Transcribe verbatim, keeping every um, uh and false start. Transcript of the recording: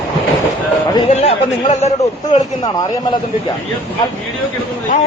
പക്ഷെ ഇതല്ല, അപ്പൊ നിങ്ങളെല്ലാവരോടും ഒത്തു കളിക്കുന്നതാണോ? അറിയാൻ മേലാത്തോണ്ടിരിക്കുക. വീഡിയോ ഒക്കെ എടുക്കുന്നത്. ആ.